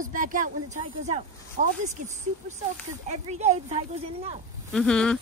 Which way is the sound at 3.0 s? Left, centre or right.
Centre.